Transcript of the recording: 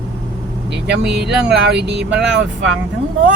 เดี๋ยวจะมีเรื่องราวดีๆ มาเล่าให้ฟังทั้งหม